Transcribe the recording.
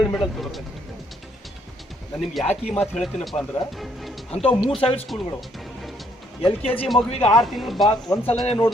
Medal ತಗೋಬೇಕಂತ. ನಾನು ನಿಮ್ಗೆ ಯಾಕೆ ಈ ಮಾತು ಹೇಳ್ತೀನಪ್ಪ ಅಂದ್ರೆ, ಅಂಥವು 3000 ಸ್ಕೂಲ್ಗಳು. LKG ಮಗುವಿಗೆ 6 ತಿಂಗಳು ಒಂದ್ಸಲನೇ ನೋಡಿದ್ರು.